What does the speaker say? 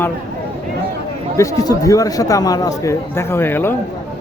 বেশ কিছু ভিউয়ারের সাথে আমার আজকে দেখা হয়ে গেল।